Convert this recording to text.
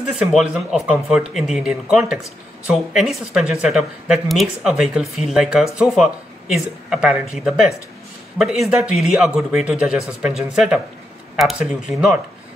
The symbolism of comfort in the Indian context. So any suspension setup that makes a vehicle feel like a sofa is apparently the best. But is that really a good way to judge a suspension setup? Absolutely not.